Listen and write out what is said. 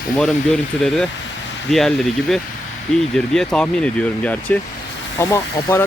Umarım görüntüleri de diğerleri gibi iyidir diye tahmin ediyorum gerçi. Ama aparat